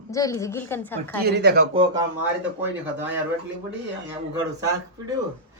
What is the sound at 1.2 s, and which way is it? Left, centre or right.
Speech, right.